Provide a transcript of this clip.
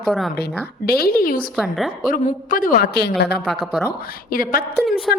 போகிறோம் அப்படின்னா daily use பண்ணுற ஒரு 30 வாக்கியங்களை தான் பார்க்க போகிறோம். இதை 10 நிமிஷம்.